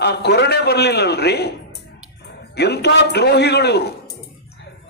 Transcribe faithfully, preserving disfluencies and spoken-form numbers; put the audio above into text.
ಆ ಕೊರೋನೆ ಬರ್ಲಿಲ್ಲಲ್ರಿ. ಎಂಥ ದ್ರೋಹಿಗಳು ಇವರು.